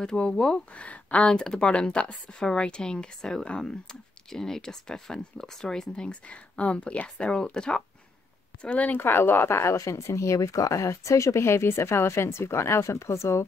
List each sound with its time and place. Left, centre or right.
0.0 s speech: centre
0.7 s speech: left
8.6 s speech: left
8.9 s speech: left